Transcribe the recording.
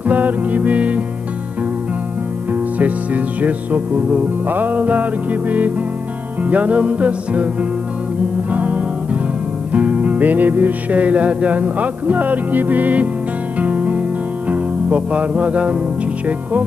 Gibi, sessizce sokulup ağlar gibi yanımdasın. Beni bir şeylerden aklar gibi, koparmadan çiçek.